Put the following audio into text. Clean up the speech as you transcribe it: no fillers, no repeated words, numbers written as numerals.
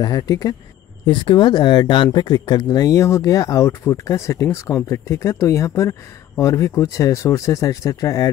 है, ठीक है। इसके बाद डन पे क्लिक कर देना। ये हो गया आउटपुट का सेटिंग्स कंप्लीट, ठीक है। तो यहाँ पर और भी कुछ sources etcetera add.